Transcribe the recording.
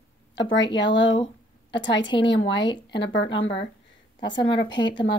a bright yellow, a titanium white, and a burnt umber. That's what I'm going to paint the